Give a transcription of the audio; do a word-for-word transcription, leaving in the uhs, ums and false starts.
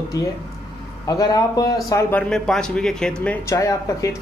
होती है। अगर आप साल भर में पाँच बीघे खेत में, चाहे आपका खेत।